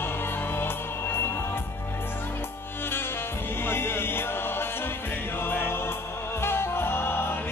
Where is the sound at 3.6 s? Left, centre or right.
Left.